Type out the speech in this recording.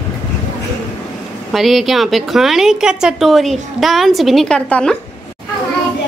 और ये यहाँ पे खाने का चटोरी, डांस भी नहीं करता ना।